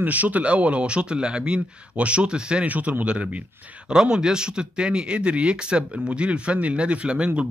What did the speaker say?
ان الشوط الأول هو شوط اللاعبين والشوط الثاني شوط المدربين. رامون دياز الشوط الثاني قدر يكسب المدير الفني لنادي فلامينجو.